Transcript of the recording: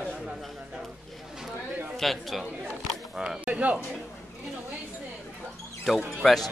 Okay, so, all right. No. Dope, fresh.